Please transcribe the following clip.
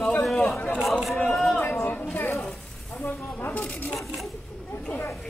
나오세요.